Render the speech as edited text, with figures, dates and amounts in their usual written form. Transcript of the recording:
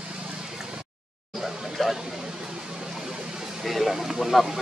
គេឡើង4 10។